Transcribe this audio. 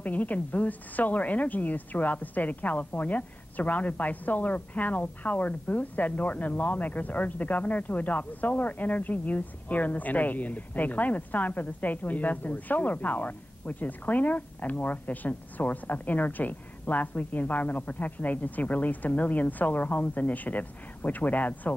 He can boost solar energy use throughout the state of California. Surrounded by solar panel-powered booths, Ed Norton and lawmakers urge the governor to adopt solar energy use here in the state. They claim it's time for the state to invest in solar power, which is cleaner and more efficient source of energy. Last week, the Environmental Protection Agency released a Million Solar Homes initiatives, which would add solar.